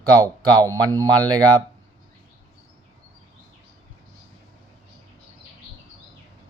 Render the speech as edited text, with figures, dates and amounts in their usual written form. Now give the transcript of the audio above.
เก่าๆมันๆเลยครับ